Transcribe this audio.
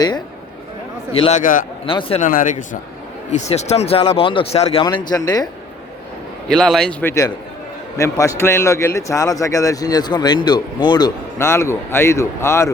ఇలాగా నమస్తే నాన్న హరికృష్ణ. ఈ సిస్టమ్ చాలా బాగుంది, ఒకసారి గమనించండి. ఇలా లైన్స్ పెట్టారు. మేము ఫస్ట్ లైన్లోకి వెళ్ళి చాలా చక్కగా దర్శనం చేసుకుని 2, 3, 4, 5, 6.